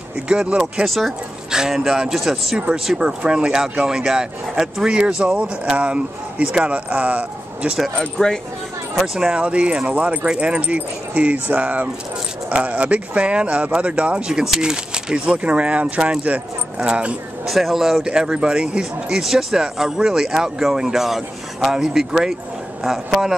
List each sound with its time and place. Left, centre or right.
0.3 s speech: centre
0.8 s speech: centre
1.5 s speech: centre
2.7 s speech: centre
8.0 s speech: centre
8.9 s speech: centre
9.3 s speech: right
17.5 s speech: centre
18.0 s speech: centre